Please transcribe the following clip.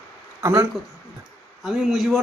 আপনার কথা। আমি মুজিবর।